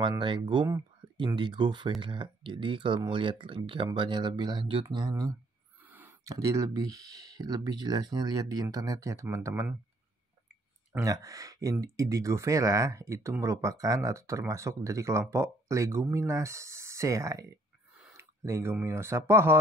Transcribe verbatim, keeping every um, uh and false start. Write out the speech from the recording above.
Legum Indigofera. Jadi kalau mau lihat gambarnya lebih lanjutnya nih, nanti lebih lebih jelasnya lihat di internet ya teman-teman. Nah, Indigofera itu merupakan atau termasuk dari kelompok Leguminosae. Leguminosa pohon.